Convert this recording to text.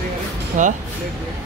Ha?